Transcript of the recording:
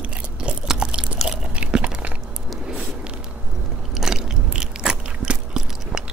(no speech)